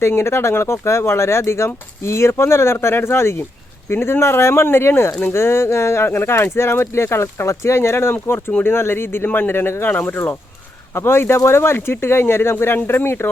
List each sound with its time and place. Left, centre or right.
0.0 s speech: left
9.9 s speech: left
10.9 s speech: left